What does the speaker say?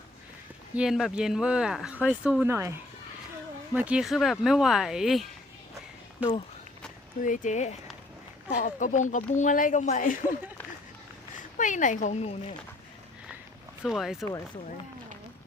เย็นแบบเย็นเวอร์อ่ะ ค่อยสู้หน่อย เมื่อกี้คือแบบไม่ไหว ดู ดูไอ้เจ๊หอบกระบงกระบุงอะไรก็ไม่ ไปไหนของหนูเนี่ย สวยสวยสวย